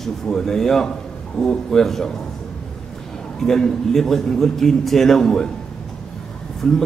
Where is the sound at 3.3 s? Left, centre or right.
Centre.